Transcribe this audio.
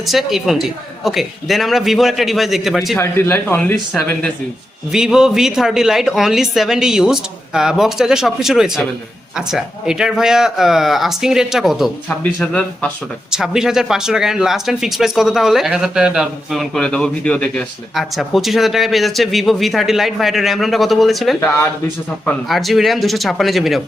এই ফোনটি। ওকে, দেন আমরা ভিভোর একটা ডিভাইস দেখতে পাচ্ছি। 30 Lite, only 7 days use. Vivo V30 Lite, only 7 day used, box charger সব কিছু রয়েছে। Available. আচ্ছা, এটার ভাইয়া আস্কিং রেটটা কত? 26,500 টাকা। 26,500 টাকা। And last and fix price কত তাহলে? 1000 টাকা ডাউন পেমেন্ট করে দেবো ভিডিও দেখে আসলে। আচ্ছা, 25,000 টাকায় পেয়ে যাচ্ছে ভিভো V30 light. ভাই, এটার র্যাম রোমটা কত বলেছিলেন? এটা 8 256। 8 GB RAM, 256 GB RAM.